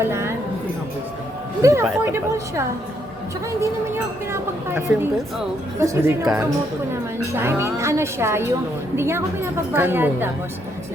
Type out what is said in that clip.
Hindi, Hindi pa, ito affordable siya. Tsaka hindi naman niya ako pinapagbayad eh. Film Fest? Oo. Kasi Hindi kan? pinopromote ko naman siya. I mean, ano siya, yung hindi niya ako pinapagbayad. Kan muna. Tapos,